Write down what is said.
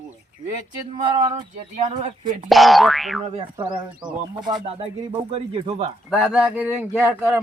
વેચી જ મારવાનું જેઠિયાનું એક પેટિયાનું ડોક્ટરનો વેક્ટર હવે તો. ગામમાં પા દાદાગીરી બહુ કરી જેઠોબા. દાદાગીરી ઘેર કરે.